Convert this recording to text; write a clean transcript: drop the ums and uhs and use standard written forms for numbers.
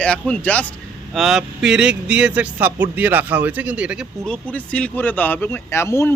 এখন জাস্ট পেরেক দিয়ে যে সাপোর্ট দিয়ে রাখা হয়েছে, কিন্তু এটাকে পুরোপুরি সিল করে দেওয়া হবে এবং এমন।